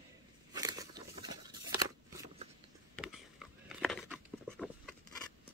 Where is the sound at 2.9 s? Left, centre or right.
Centre.